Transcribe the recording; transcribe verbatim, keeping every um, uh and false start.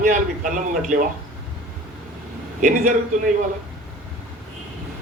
అన్యాయాలు మీ కళ్ళ ముంగట్లేవా? ఎన్ని జరుగుతున్నాయి ఇవాళ?